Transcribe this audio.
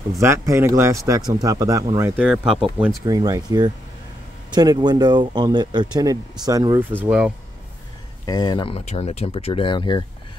That pane of glass stacks on top of that one right there. Pop-up windscreen right here. Tinted window on the, or tinted sunroof as well. And I'm going to turn the temperature down here.